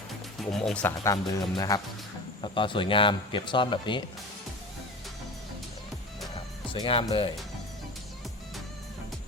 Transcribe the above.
มุมองศาตามเดิมนะครับ แล้วก็สวยงามเก็บซ่อนแบบนี้ นะครับสวยงามเลย